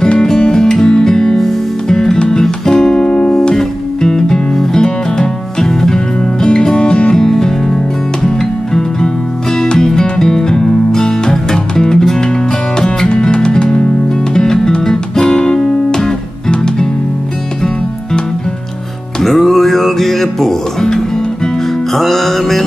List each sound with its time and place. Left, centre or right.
0.5 s music: left
3.1 s music: left
3.5 s music: centre
7.2 s music: centre
13.2 s music: left
14.3 s guitar: left
19.2 s music: centre
21.9 s music: centre